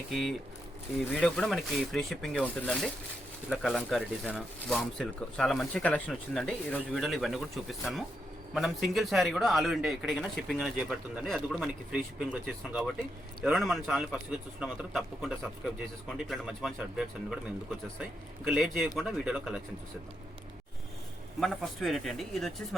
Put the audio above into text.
మనకి ఈ వీడియో కూడా మనకి ఫ్రీ షిప్పింగే ఉంటుందండి. ఇట్లా కలంకారీ డిజైన్, వామ్ సిల్క్, చాలా మంచి కలెక్షన్ వచ్చిందండి. ఈ రోజు వీడియోలో ఇవన్నీ కూడా చూపిస్తాము. మనం సింగిల్ శారీ కూడా ఆల్ ఇండియా ఎక్కడికైనా షిప్పింగ్ అనేది చేయబడుతుందండి. అది కూడా మనకి ఫ్రీ షిప్పింగ్ వచ్చేస్తాం కాబట్టి ఎవరైనా మన ఛానల్ ఫస్ట్గా చూస్తున్నా మాత్రం తప్పకుండా సబ్స్క్రైబ్ చేసేసుకోండి. ఇట్లాంటి మంచి మంచి అప్డేట్స్ అన్ని కూడా మీ ముందుకు వచ్చేస్తాయి. ఇంకా లేట్ చేయకుండా వీడియోలో కలెక్షన్ చూసేద్దాం. మన ఫస్ట్ వెరైటీ అండి. ఇది వచ్చేసి.